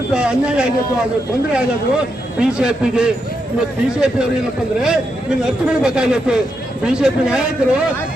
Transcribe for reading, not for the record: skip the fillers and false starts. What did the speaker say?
ಅನ್ಯಾಯ ಆಗೋದು, ಅದು ತೊಂದರೆ ಆಗೋದು ಬಿಜೆಪಿಗೆ. ಇವತ್ತು ಬಿಜೆಪಿ ಅವರು ಏನಪ್ಪ ಅಂದ್ರೆ ಇನ್ನು ಅರ್ಥಕೊಳ್ಬೇಕಾಗೈತೆ. ಬಿಜೆಪಿ ನಾಯಕರು.